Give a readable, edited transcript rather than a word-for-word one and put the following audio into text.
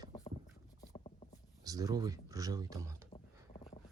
Здоровий рожевий томат.